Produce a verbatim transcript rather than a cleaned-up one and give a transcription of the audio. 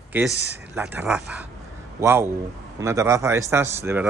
Que es la terraza. ¡Wow! Una terraza de estas, de verdad.